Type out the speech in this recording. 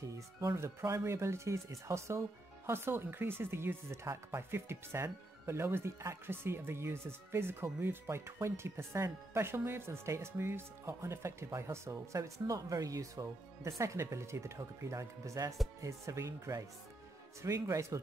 One of the primary abilities is Hustle. Hustle increases the user's attack by 50%, but lowers the accuracy of the user's physical moves by 20%. Special moves and status moves are unaffected by Hustle, so it's not very useful. The second ability the Togepi line can possess is Serene Grace. Serene Grace will